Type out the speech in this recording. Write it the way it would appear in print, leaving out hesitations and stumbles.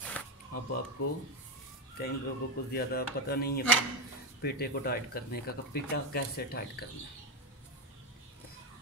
अब आपको कई लोगों को ज़्यादा पता नहीं है पेटे को टाइट करने का, पेटा कैसे टाइट करना है।